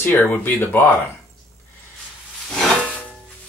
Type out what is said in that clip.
Here would be the bottom.